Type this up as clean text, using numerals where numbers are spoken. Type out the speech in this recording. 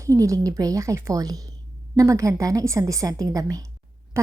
Hiniling ni Brea kay Foley na maghanda ng isang disenteng damit.